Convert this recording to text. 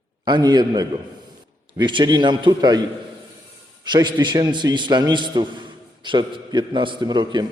Ani jednego. Wychcieli nam tutaj 6 tysięcy islamistów przed 15 rokiem.